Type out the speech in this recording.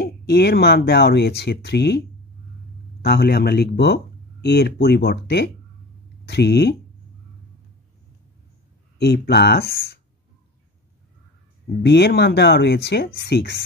এর মান দেওয়া রয়েছে 3, তাহলে আমরা লিখব এর পরিবর্তে 3, এই প্লাস বি এর মান দেওয়া রয়েছে 6।